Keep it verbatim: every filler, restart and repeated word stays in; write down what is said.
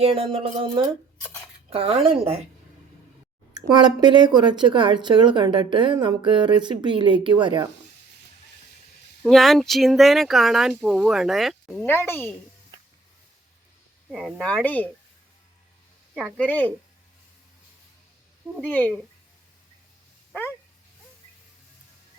ചെയ്യണമെന്നുള്ളതൊന്ന് കാണണ്ടേ? വളപ്പിലെ കുറച്ച് കാഴ്ചകൾ കണ്ടിട്ട് നമുക്ക് റെസിപ്പിയിലേക്ക് വരാം. ഞാൻ ചിന്തേനെ കാണാൻ പോവുകയാണ്. എന്നാടി എന്നാടി ചക്കരേ, എന്തിയേ?